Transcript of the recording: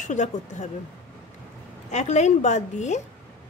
সোজা করতে হবে। এক লাইন বাদ দিয়ে।